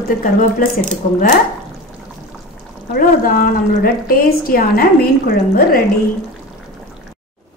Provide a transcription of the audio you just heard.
கருவேப்பிலை சேர்த்துக்கோங்க. அவ்வளோதான், நம்மளோட டேஸ்டியான மீன் குழம்பு ரெடி.